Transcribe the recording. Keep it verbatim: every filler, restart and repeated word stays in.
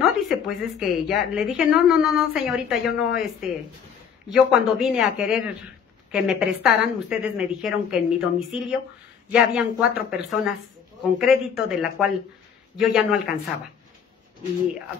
No, dice, pues es que ya, le dije, no, no, no, no, señorita, yo no, este, yo cuando vine a querer que me prestaran, ustedes me dijeron que en mi domicilio ya habían cuatro personas con crédito de la cual yo ya no alcanzaba. Y